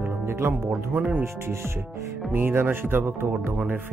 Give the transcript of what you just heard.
গেলাম, দেখলাম বর্ধমানের মিষ্টি এসছে, মিহিদানা সীতাভোগ তো বর্ধমানের।